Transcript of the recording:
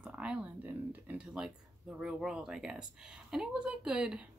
The island and into like the real world, I guess. And it was a good